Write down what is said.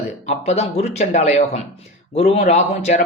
அப்பதான் குருச்சண்டால யோகம். குருவும் ராகுவும் சேர.